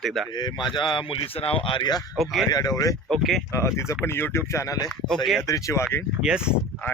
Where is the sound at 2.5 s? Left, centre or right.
Left.